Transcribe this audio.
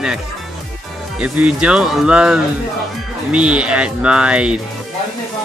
Next. If you don't love me at my